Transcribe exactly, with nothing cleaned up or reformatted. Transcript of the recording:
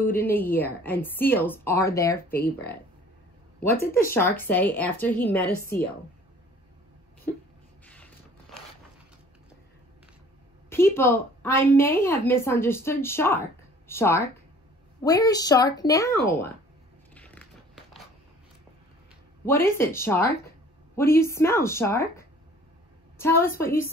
In a year, and seals are their favorite. What did the shark say after he met a seal? People, I may have misunderstood shark. Shark, where is shark now? What is it, shark? What do you smell, shark? Tell us what you